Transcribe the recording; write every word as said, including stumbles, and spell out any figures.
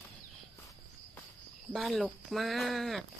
บ้านรกมาก